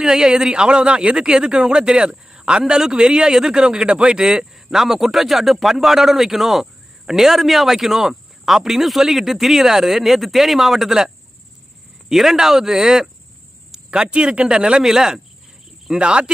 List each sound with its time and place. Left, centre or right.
0.0 s a man's voice: centre
4.3 s a man's voice: centre
12.1 s a man's voice: centre
13.8 s a man's voice: right
14.5 s a man's voice: centre
15.9 s a man's voice: right